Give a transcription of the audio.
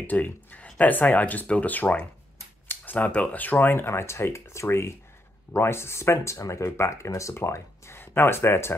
Do. Let's say I just build a shrine. So now I built a shrine and I take 3 rice spent and they go back in the supply. Now it's their turn.